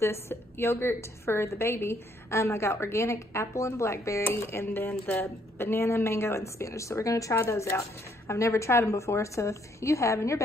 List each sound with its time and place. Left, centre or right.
0.0 s a woman's voice: left
4.2 s a woman's voice: left